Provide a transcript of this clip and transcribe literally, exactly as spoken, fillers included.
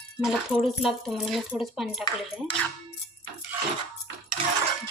मला थोडंच लागतं म्हणून मी थोडंच पाणी टाकलेलं आहे.